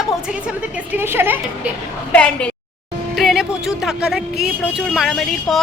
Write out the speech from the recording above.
পৌঁছে গেছি আমাদের ডেস্টিনেশনে, ব্যান্ডেল। ট্রেনে প্রচুর ধাক্কাধাক্কি, প্রচুর মারামারির পর।